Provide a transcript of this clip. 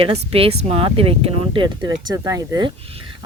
இடம் ஸ்பேஸ் மாற்றி வைக்கணுன்ட்டு எடுத்து வச்சது தான் இது.